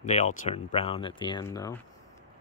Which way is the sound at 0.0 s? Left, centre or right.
Left.